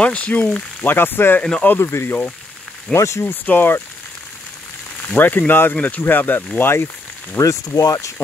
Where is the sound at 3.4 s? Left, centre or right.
Left.